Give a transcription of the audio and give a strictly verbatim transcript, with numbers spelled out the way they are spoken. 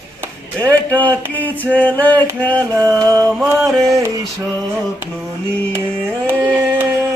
এটা কি ছেলে খেলা আমার এই স্বপ্ন নিয়ে?